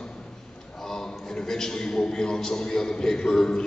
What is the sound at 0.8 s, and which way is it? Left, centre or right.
A man's voice, centre.